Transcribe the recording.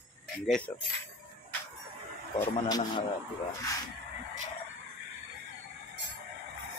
Ayan guys, oh. Forma na ng harap, diba?